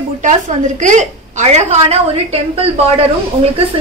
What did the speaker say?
புட்டாஸ் வந்திருக்கு. அழகான ஒரு டெம்பிள் பார்டரும் உங்களுக்கு.